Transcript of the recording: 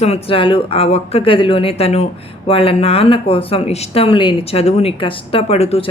సంవత్సరాలు ఆ ఒక్క గదిలోనే తను వాళ్ళ నాన్న కోసం ఇష్టం లేని చదువుని కష్టపడుతూ.